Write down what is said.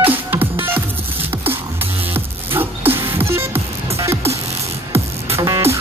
(no speech)